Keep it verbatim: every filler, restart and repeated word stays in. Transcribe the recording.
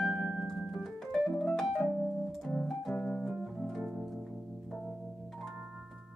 (no speech)